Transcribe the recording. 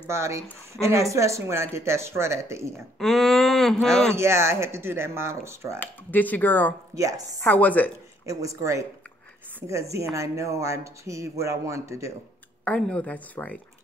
Everybody. And especially when I did that strut at the end. Oh, yeah, I had to do that model strut. Did you, girl? Yes. How was it? It was great. Because then I know I achieved what I wanted to do. I know that's right.